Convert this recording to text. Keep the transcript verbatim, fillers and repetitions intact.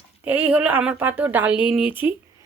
এই হলো আমার পাতেও ডাল নিয়ে নিয়েছি।